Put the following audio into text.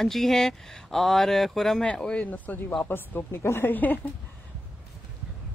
जी हैं और खुरम है। ओए नसो जी, वापस धूप निकल आई है।